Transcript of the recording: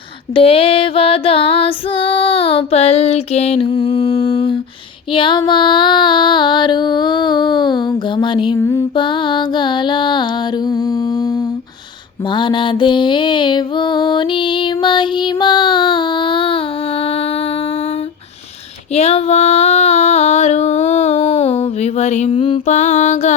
దేవదాసు పల్కెను, యవారు గమనింపగలరు మన దేవుని మహిమా? యవారు వివరింపగలరు?